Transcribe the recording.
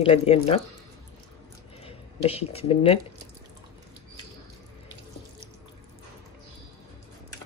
ديالنا باش يتبنن.